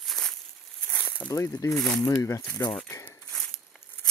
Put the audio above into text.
I believe the deer are gonna move after dark.